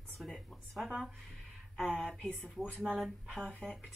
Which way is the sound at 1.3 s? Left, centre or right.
Centre.